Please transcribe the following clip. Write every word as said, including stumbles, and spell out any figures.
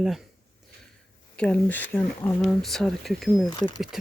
Gəlmişkən alım, sarı köküm evdə bitib.